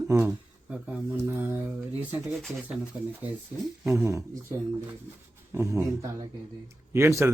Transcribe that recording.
ఒక మొన్న రీసెంట్గా చేశాను కొన్ని కేసు. ఇచ్చేయండి దీని తాలూకా ఇది. ఏంటి సార్?